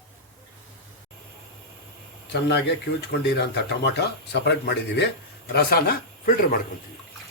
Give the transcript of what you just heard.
ಚೆನ್ನಾಗಿ ಕಿವುಚ್ಕೊಂಡಿರೋಂಥ tomato separate ಮಾಡಿದ್ದೀವಿ. ರಸನ ಫಿಲ್ಟರ್ ಮಾಡ್ಕೊತೀವಿ.